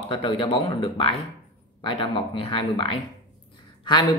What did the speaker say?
Ta trừ cho 4 là được 7. 7 trả 1 là 27. 27.